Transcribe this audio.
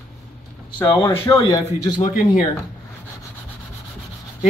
So I want to show you, if you just look in here,